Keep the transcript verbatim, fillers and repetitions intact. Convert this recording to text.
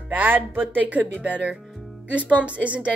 Bad, but they could be better. Goosebumps isn't